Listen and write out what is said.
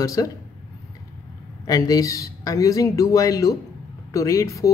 Cursor, and this I'm using do while loop to read 4